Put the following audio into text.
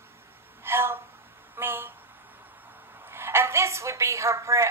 Help me. And this would be her prayer.